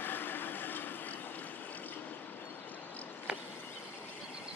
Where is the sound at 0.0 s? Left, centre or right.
Left.